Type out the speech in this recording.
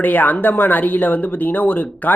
அந்தமான் அருகில வந்து பார்த்தீங்கன்னா ஒரு